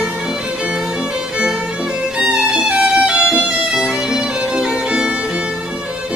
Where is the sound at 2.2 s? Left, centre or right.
Centre.